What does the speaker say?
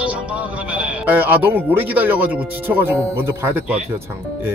아, 너무 오래 기다려가지고 지쳐가지고 먼저 봐야 될 것 같아요, 장. 예.